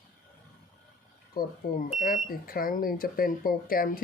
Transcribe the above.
กดปุ่ม Up อีกครั้งหนึ่งจะเป็นโปรแกรมท